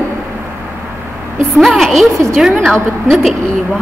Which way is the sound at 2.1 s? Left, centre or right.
Right.